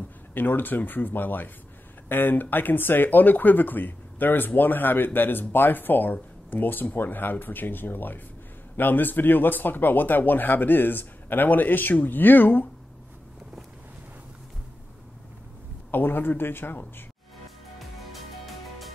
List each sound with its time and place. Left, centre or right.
0.3 s speech: left
15.9 s speech: left
17.7 s music: centre